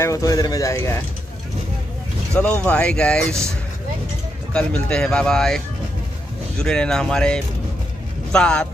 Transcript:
वो थोड़ी देर में जाएगा। चलो भाई गाइस, कल मिलते हैं, बाय बाय। जुड़े रहना हमारे साथ।